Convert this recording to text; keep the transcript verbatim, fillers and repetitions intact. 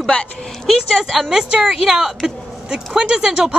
But he's just a Mister, you know, the quintessential